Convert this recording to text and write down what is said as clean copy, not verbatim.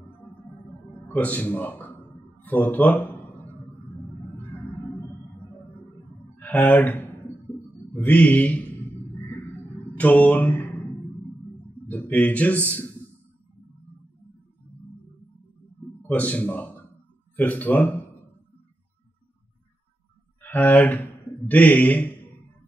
Question mark. Fourth one, had we torn the pages? Question mark. Fifth one, had they